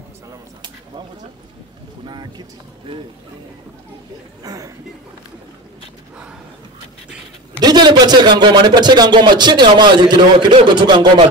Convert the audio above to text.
Salama sana. Kuna kiti. DJ nipatie ngoma, nipatie ngoma chini ya maji kidogo kidogo tu ngoma.